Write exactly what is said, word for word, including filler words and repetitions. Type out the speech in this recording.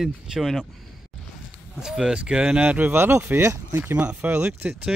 Showing up. That's the first gurnard we've had off here. I think you might have looked it too.